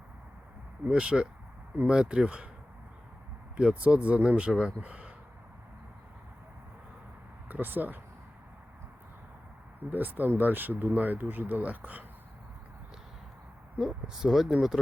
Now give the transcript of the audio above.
Ми ще метрів 500 за ним живемо. Краса. Десь там далі Дунай, дуже далеко. Ну, сьогодні ми трохи.